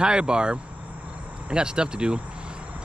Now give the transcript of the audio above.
Bar. I got stuff to do.